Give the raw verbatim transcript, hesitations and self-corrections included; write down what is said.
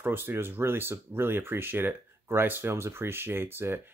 Pro Studios really, really appreciate it. Greis Films appreciates it.